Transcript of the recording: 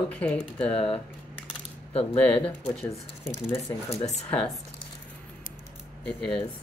Locate the lid, which is, I think, missing from this test. It is.